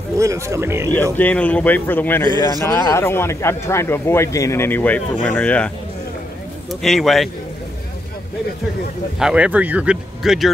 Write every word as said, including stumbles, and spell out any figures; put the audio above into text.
Winter's coming in, you know. Yeah, gain a little weight for the winter. Yeah, no, Yeah, it's coming in. I don't want to. I'm trying to avoid gaining any weight for winter. Yeah. Anyway, Maybe turkey. However you're good, good you're.